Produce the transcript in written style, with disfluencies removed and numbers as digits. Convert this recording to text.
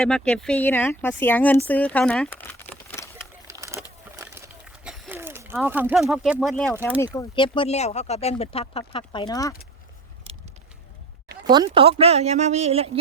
มาเก็บฟรีนะ มาเสียเงินซื้อเขานะ เอาข้างเทิงเขาเก็บหมดแล้ว แถวนี้ก็เก็บหมดแล้ว เขาก็แบ่งเป็นพักพักพักไปเนาะ ฝนตกเด้อ อย่ามาวิ